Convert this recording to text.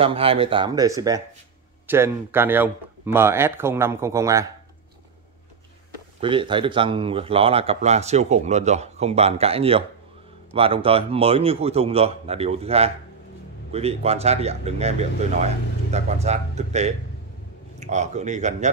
128 decibel trên Canyon MS0500A. Quý vị thấy được rằng nó là cặp loa siêu khủng luôn rồi, không bàn cãi nhiều. Và đồng thời mới như khui thùng rồi là điều thứ hai. Quý vị quan sát đi ạ, đừng nghe miệng tôi nói, chúng ta quan sát thực tế ở cự ly gần nhất.